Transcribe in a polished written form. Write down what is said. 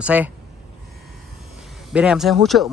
Xe. Bên em sẽ hỗ trợ.